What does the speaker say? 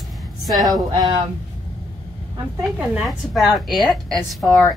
So I'm thinking that's about it as far